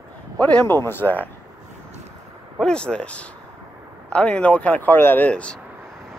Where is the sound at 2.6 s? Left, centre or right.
Centre; by 5.3 s left.